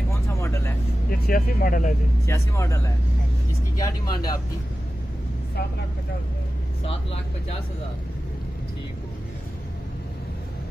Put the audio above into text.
कौन सा मॉडल है? ये 86 मॉडल है जी। 86 मॉडल है। इसकी क्या डिमांड है आपकी? 7,50,000। 7,50,000। ठीक हो गया।